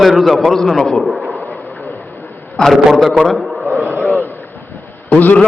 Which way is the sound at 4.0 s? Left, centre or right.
Left.